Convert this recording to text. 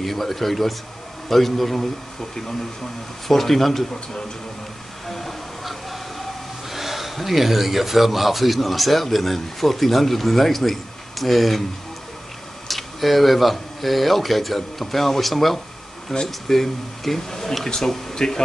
Game what the crowd was. 1,000 or something, was it? 1,400 or something. 1,400. 1,400. I think I get 4,500 on a Saturday and then 1,400 the next night. However, okay, to Dunfermline, I wish them well the next game. You can still take